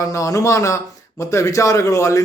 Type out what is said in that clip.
ಅನ್ನೋ ಅನುಮಾನ ಮತ್ತು ವಿಚಾರಗಳು ಅಲ್ಲಿ.